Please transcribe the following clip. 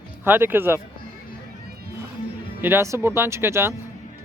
Hadi kızım. Hirası buradan çıkacaksın.